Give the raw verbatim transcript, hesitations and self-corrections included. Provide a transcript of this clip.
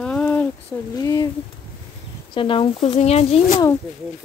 Com seu livro. Já dá um cozinhadinho não.